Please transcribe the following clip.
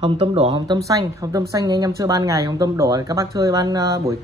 Hồng tâm đỏ, hồng tâm xanh. Hồng tâm xanh anh em chơi ban ngày, hồng tâm đỏ thì các bác chơi buổi.